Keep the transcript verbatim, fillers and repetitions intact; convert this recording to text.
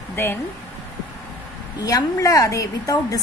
தென் எம்ல அதே வித்தவுட்.